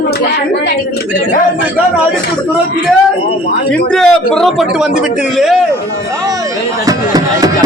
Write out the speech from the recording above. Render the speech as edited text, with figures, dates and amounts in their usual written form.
நேற்று தான் அடித்து துரத்தினே, இன்றே புறப்பட்டு வந்து விட்டீர்களே.